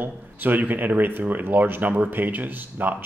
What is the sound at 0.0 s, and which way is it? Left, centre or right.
Speech, right.